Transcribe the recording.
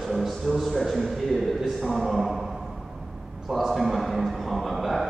So I'm still stretching here, but this time I'm clasping my hands behind my back.